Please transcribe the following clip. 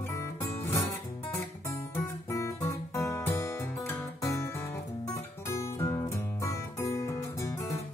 (no speech)